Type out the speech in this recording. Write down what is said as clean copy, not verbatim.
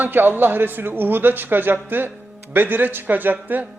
Ki Allah Resulü Uhud'a çıkacaktı, Bedir'e çıkacaktı.